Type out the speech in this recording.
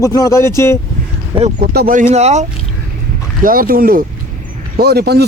కూర్చున్నాడు కదిలిచ్చి. ఏ కుట్ట బలిసిందా? జాగ్రత్తగా ఉండు. ఓ నీ పని.